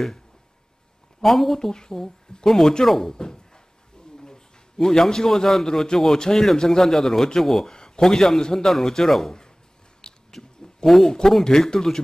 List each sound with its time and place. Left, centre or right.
1.2 s a man's voice: centre
1.6 s a man's voice: centre
4.7 s a man's voice: centre
6.1 s a man's voice: left; by 7.7 s centre
7.7 s a man's voice: left
10.3 s a sound: centre
11.4 s a man's voice: left